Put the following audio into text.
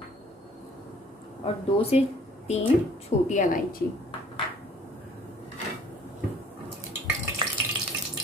और 2 से 3 छोटी इलायची।